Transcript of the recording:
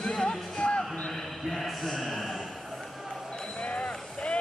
Gatson.